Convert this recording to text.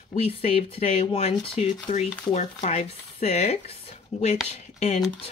We saved today 1, 2, 3, 4, 5, 6, which in